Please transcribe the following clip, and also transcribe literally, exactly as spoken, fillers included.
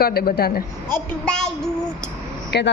કર દે બધાને. કે.